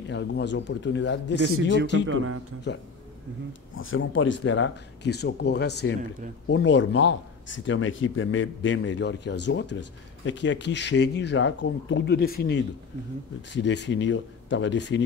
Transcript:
Em algumas oportunidades, decidiu o título. Campeonato. Você não pode esperar que isso ocorra sempre. Sempre. O normal, se tem uma equipe bem melhor que as outras, é que aqui chegue já com tudo definido. Se definiu, estava definido.